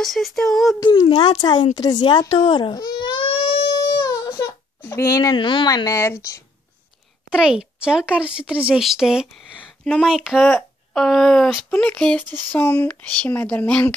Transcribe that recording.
Este 8 dimineața, ai întârziat o oră. Bine, nu mai mergi. 3. Cel care se trezește, numai că spune că este somn și mai dorme încă.